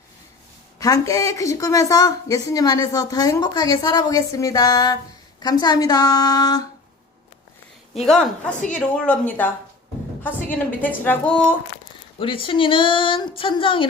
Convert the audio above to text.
방 깨끗이 꾸며서 예수님 안에서 더 행복하게 살아보겠습니다. 감사합니다. 이건 하수기 롤러입니다. 하수기는 밑에 칠하고 우리 춘이는 천정.